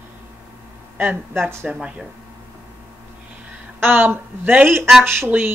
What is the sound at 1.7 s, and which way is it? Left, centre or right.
Speech, centre.